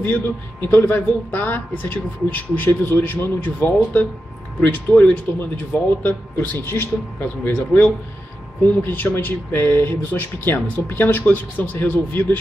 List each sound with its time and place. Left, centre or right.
0.0 s speech: left